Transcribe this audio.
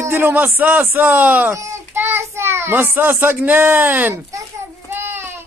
اديله مصاصة، مصاصة جنان.